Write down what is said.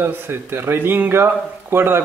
Relinga, cuerda.